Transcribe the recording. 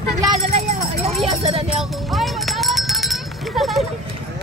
Ya, dala ya. Ay, sa na niya ako. Ay, magawat.